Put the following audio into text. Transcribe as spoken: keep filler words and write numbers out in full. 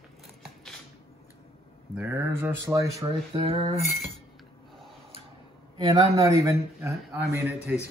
There's our slice right there. And I'm not even, I mean, it tastes